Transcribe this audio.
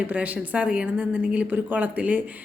vibrations അറിയണമെന്നുണ്ടെങ്കിൽ ഇപ്പോൾ ഒരു കുളത്തിൽ